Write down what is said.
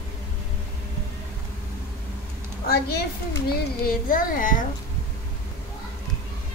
और ये फिर रेजर है।